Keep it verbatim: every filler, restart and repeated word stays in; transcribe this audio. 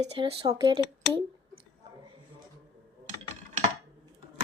এছাড়া সকেট একটি।